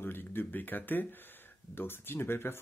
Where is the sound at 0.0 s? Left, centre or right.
Left.